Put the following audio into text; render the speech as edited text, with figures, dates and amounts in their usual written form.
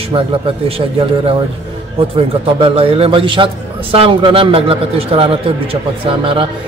Meglepetés egyelőre, hogy ott vagyunk a tabella élén, vagyis hát számunkra nem meglepetés, talán a többi csapat számára.